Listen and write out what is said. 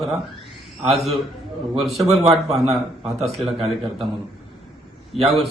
आज वर्षभर वाट पाहत असलेला कार्यकर्ता म्हणून यावर्षी.